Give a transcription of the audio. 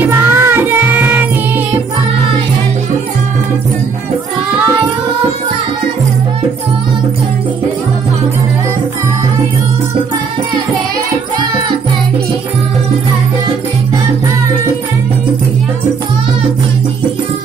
बाजेगी।